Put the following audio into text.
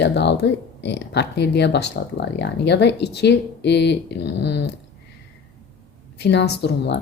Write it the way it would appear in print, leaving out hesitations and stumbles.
Daldı, partnerliğe başladılar yani. Ya da iki finans durumları.